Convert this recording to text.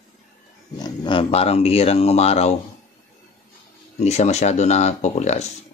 Parang bihirang umaraw. Hindi siya masyado na popular.